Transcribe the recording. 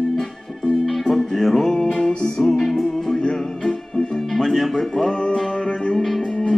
Папиросу я, мне бы парню.